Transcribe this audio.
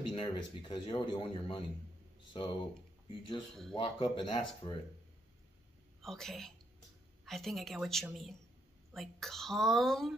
Be nervous because you already own your money. So you just walk up and ask for it. Okay, I think I get what you mean. Like calm.